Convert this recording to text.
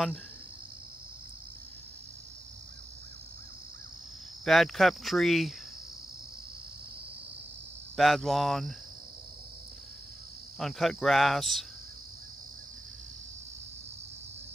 Bad cup tree, bad lawn, uncut grass.